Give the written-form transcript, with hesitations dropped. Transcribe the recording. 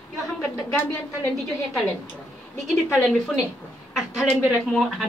Yoo xam nga Gambian Talent di joxe talent, di indi talent bi fu ne, ah, talent bi rek moo.